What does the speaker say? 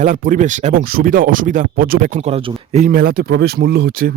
মেলার পরিবেশ এবং সুবিধা অসুবিধা পর্যবেক্ষণ করার জন্য। এই মেলাতে প্রবেশ মূল্য হচ্ছে।